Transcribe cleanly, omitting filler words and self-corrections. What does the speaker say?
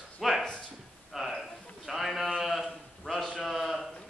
West. China, Russia,